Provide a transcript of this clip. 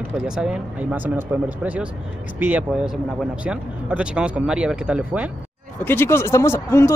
Pues ya saben, ahí más o menos pueden ver los precios. Expedia puede ser una buena opción. Ahorita checamos con Mari a ver qué tal le fue. Ok, chicos, estamos a punto.